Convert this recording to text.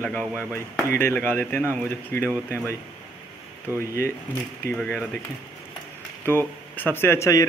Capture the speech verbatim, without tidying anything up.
लगा हुआ है भाई, कीड़े लगा देते हैं ना वो जो कीड़े होते हैं भाई। तो ये मिट्टी वगैरह देखें, तो सबसे अच्छा ये।